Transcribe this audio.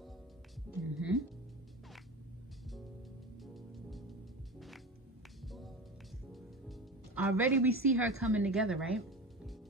Already we see her coming together, right?